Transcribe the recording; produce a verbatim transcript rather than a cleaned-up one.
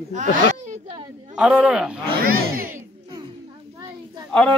Areruya.